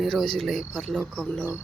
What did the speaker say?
రోజులే పరలోకంలో.